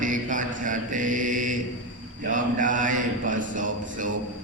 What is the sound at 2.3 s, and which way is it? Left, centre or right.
Mantra, right.